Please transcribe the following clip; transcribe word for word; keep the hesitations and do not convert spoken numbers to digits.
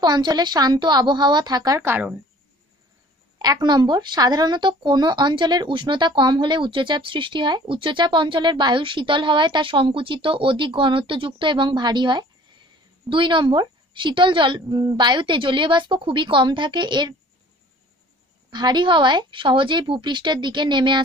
অঞ্চলে শান্ত আবহাওয়া থাকার কারণ। এক নম্বর, সাধারণত কোনো অঞ্চলের উষ্ণতা কম হলে উচ্চচাপ সৃষ্টি হয়। উচ্চচাপ অঞ্চলের বায়ু শীতল হওয়ায় তা সংকুচিত, অধিক ঘনত্বযুক্ত এবং ভারী হয়। দুই নম্বর, শীতল জল বায়ুতে জলীয় বাষ্প খুবই কম থাকে, এর ভারী হওয়ায় সহজেই ভূপৃষ্ঠের দিকে নেমে।